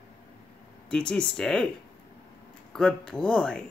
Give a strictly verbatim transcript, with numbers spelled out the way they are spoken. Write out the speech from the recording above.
D T, stay. Good boy.